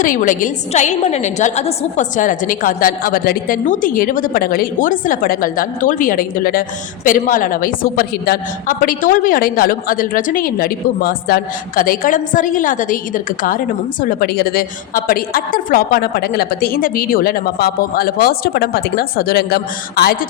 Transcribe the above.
திரையுலகில் ஸ்டைல் மன்னன் என்றால் அது சூப்பர் ஸ்டார் ரஜினிகாந்த் தான். அவர் நடித்த 170 படங்களில் ஒரு சில படங்கள் தான் தோல்வி அடைந்துள்ளன. பெரும்பாலானவை சூப்பர் ஹிட் தான். அப்படி தோல்வி அடைந்தாலும் அதில் ரஜினியின் நடிப்பு மாஸ் தான். கதைக்களம் சரியில்லாததே இதற்கு காரணமும் சொல்லப்படுகிறது. அப்படி அட்டர் ஃபிளாப்பான படங்களை பத்தி இந்த வீடியோல நம்ம பார்ப்போம். அதில் ஃபர்ஸ்ட் படம் பார்த்தீங்கன்னா சதுரங்கம்.